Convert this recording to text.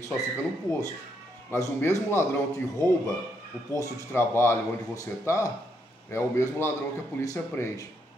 Só fica no posto. Mas o mesmo ladrão que rouba o posto de trabalho onde você está, é o mesmo ladrão que a polícia prende.